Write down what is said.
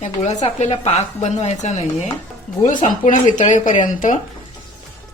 या गुळाचा आपल्याला पाक बनवायचा नाहीये. गुळ संपूर्ण वितळेपर्यंत.